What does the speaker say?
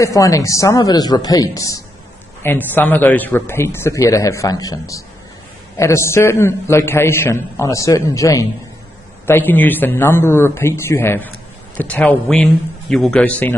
They're finding some of it is repeats, and some of those repeats appear to have functions. At a certain location on a certain gene, they can use the number of repeats you have to tell when you will go senile.